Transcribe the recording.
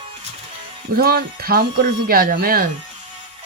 우선 다음 거를 소개하자면.